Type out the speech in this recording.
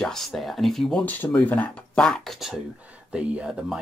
Just there. And if you wanted to move an app back to the main